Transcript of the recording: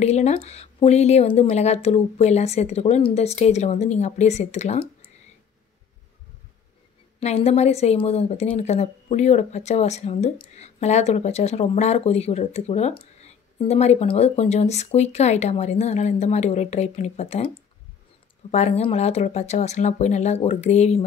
அப்படி இல்லைன்னா புளியிலே வந்து மிளகாத்தூள் உப்பு எல்லாம் சேர்த்துட்டு கூட இந்த ஸ்டேஜில் வந்து நீங்கள் அப்படியே சேர்த்துக்கலாம். நான் இந்த மாதிரி செய்யும்போது வந்து பார்த்திங்கன்னா எனக்கு அந்த புளியோட பச்சை வாசனை வந்து மிளகாத்தூளோட பச்சை வாசனை ரொம்ப நேரம் கொதிக்க விடுறதுக்கு கூட இந்த மாதிரி பண்ணும்போது கொஞ்சம் வந்து குயிக்காக ஆகிட்டா மாதிரி இருந்து அதனால் இந்த மாதிரி ஒரு ட்ரை பண்ணி பார்த்தேன். இப்போ பாருங்கள், மிளகாத்தூளோட பச்சை வாசனைலாம் போய் நல்லா ஒரு கிரேவி.